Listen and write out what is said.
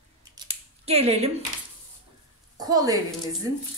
Gelelim kol evimizin.